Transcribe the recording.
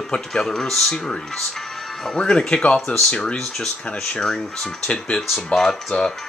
Put together a series. We're going to kick off this series just kind of sharing some tidbits about